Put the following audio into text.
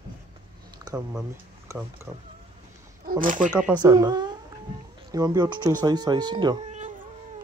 Come mami, come, come. Wamekuweka hapa sana. Niwaambie watoto sahi sahi, si ndio?